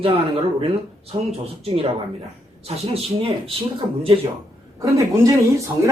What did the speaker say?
성장하는 것을 우리는 성조숙증이라고 합니다. 사실은 심리에 심각한 문제죠. 그런데 문제는 이 성이라는